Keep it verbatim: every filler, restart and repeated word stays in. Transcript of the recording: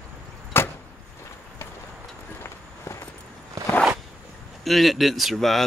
And it didn't survive.